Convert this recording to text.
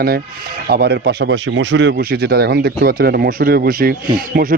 এখানে আবার এর পাশাপাশি মসুরের ভুসি, যেটা এখন দেখতে পাচ্ছেন এটা মসুরের ভুসি। মসুর।